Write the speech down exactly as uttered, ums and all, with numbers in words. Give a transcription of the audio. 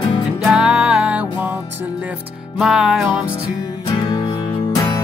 And I want to lift my arms to you.